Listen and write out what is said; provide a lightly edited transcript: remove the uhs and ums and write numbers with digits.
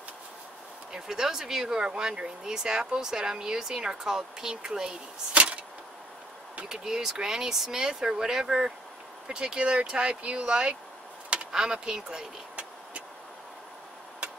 And for those of you who are wondering, these apples that I'm using are called Pink Ladies. You could use Granny Smith or whatever particular type you like. I'm a pink lady.